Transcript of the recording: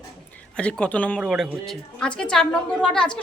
আজকে কত নম্বর ওয়ার্ডে হচ্ছে? আজকে 4 নম্বর ওয়ার্ডে আজকে।